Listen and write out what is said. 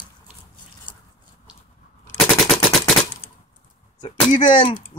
So even